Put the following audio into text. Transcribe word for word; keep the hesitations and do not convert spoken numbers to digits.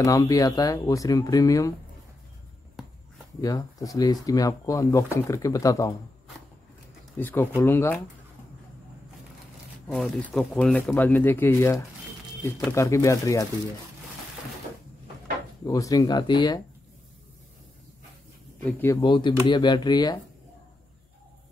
नाम भी आता है ओसरिंग प्रीमियम। यह तो चलिए इसकी मैं आपको अनबॉक्सिंग करके बताता हूँ। इसको खोलूँगा और इसको खोलने के बाद में देखिए यह इस प्रकार की बैटरी आती है, ओसरिंग आती है। देखिए बहुत ही बढ़िया बैटरी है।